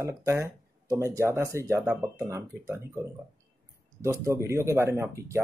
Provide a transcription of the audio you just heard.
लगता है तो मैं ज़्यादा से ज़्यादा वक्त नाम कीर्तन ही करूँगा। दोस्तों, वीडियो के बारे में आपकी क्या